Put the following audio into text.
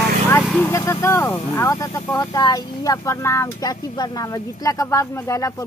आज जीत जाता तो आवता तो कहता इया प्रणाम, चाची प्रणाम, जीतला के बाद में गैला पर।